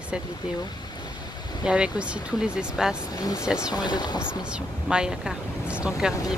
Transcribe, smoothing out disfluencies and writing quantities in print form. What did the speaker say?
Cette vidéo et avec aussi tous les espaces d'initiation et de transmission. Mayaka, si ton cœur vibre.